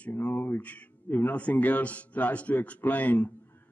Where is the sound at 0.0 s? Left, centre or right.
Centre.